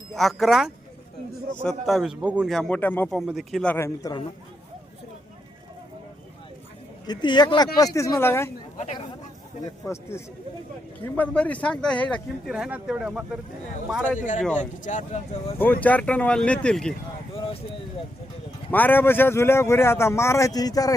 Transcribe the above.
1127. बघून घ्या, मोठ्या मापामध्ये खिलार आहे मित्रांनो. किती? 1,35,000 मला काय? 1.35. किंमत बरी सांगता ह्याला, किमती राहणार तेवढ्या, मात्र ते मारायचंच घेऊ. हो, 4 टन वाले नेतील की. माऱ्या बशा झुल्या घुऱ्या, आता मारायची विचार.